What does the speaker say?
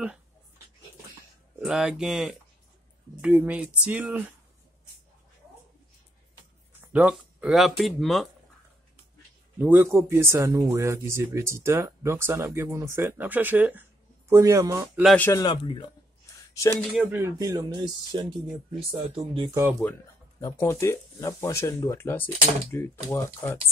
La gen 2 metil. Donk, rapidman, nou rekopye sa nou wè a ki se petit a. Donk, sa n ap gen pou nou fè, n ap chache, premyèman, la chaîne la plus longue. Chèn ki gen pi long nan, se chèn ki gen plis atòm de karbòn. N ap konte, n ap pran chèn dwat la, se 1, 2, 3, 4,